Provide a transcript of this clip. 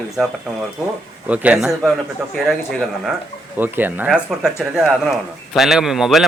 విశాఖపట్నం వరకు. ఓకే అన్న. సదుపాయం ఉన్న ప్రతి ఒక్క ఏరియాకి చేయగలనన్న. ఓకే అన్న. ట్రాన్స్పోర్ట్ ఖర్చు అనేది అదనం అన్న. ఫైనల్గా మీ మొబైల్.